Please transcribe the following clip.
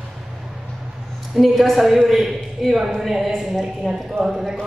Niin, tuossa oli juuri Ivan Gunnell esimerkkinä, että 33.